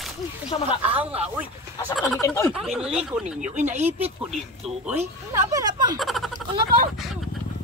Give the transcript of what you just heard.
Unsa man sa Anga, uy. Asa ka gikan ko? Binili ko ninyo, uy, naipit ko dito, uy. Napa, napa. Ano pa?